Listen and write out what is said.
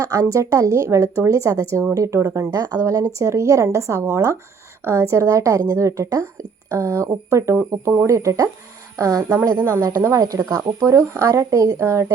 5-8 അല്ലി വെളുത്തുള്ളി ചതച്ചതും കൂടി ഇട്ട് കൊടുക്കുന്നുണ്ട്. അതുപോലെ തന്നെ ചെറിയ 2 സവോള ചെറുതായിട്ട് അരിഞ്ഞതും ഇട്ടിട്ട് ഉപ്പും കൂടി ഇട്ടിട്ട് നമ്മളിത് നന്നായിട്ടൊന്ന് വഴറ്റിയെടുക്കുക. ഉപ്പൊരു അര